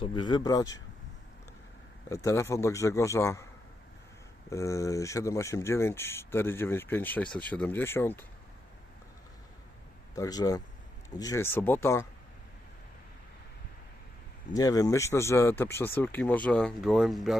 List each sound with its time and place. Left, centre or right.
0.0 s speech: centre
2.0 s speech: centre
4.4 s speech: centre
10.2 s speech: centre
14.5 s speech: centre